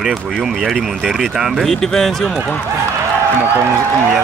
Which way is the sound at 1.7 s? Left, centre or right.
Centre.